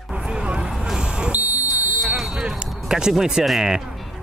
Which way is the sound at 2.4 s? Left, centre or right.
Centre.